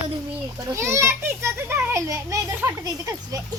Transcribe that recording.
ಇಲ್ಲ ಟೀಚರ್ ನಾ ಹೇಳುವೆ, ನಾ ಇದ್ರ ಫೋಟೋ ತೆಗೆದು ಕಳಿಸುವೆ.